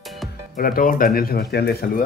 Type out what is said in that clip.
Hola a todos, Daniel Sebastián les saluda.